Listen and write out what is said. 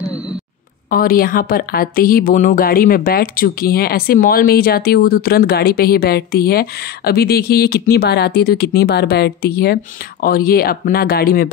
और यहाँ पर आते ही बोनो गाड़ी में बैठ चुकी हैं। ऐसे मॉल में ही जाती हूँ तो तुरंत गाड़ी पे ही बैठती है। अभी देखिए ये कितनी बार आती है तो कितनी बार बैठती है। और ये अपना गाड़ी में।